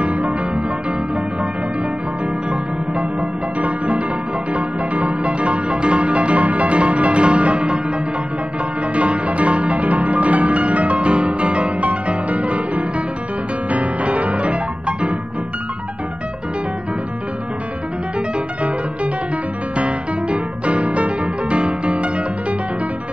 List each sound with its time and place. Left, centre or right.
0.0 s music: right
2.5 s music: right
8.9 s music: right
19.8 s music: right